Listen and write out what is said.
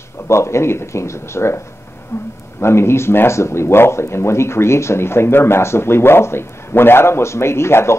above any of the kings of this earth. I mean, he's massively wealthy, and when he creates anything, they're massively wealthy. When Adam was made, he had the